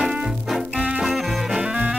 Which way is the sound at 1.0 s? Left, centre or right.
Centre.